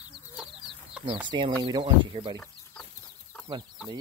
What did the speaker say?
No, Stanley, we don't want you here, buddy. Come on.